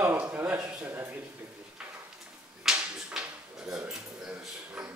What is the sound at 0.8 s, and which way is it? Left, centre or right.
Speech, right.